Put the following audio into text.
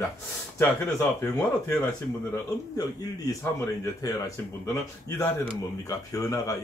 자, 그래서 병화로 태어나신 분들은 음력 1, 2, 3월에 이제 태어나신 분들은 이달에는 뭡니까? 변화가.